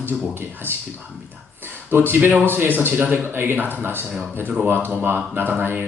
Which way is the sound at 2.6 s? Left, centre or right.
Right.